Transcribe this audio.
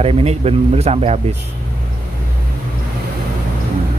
Rem ini benar-benar sampai habis.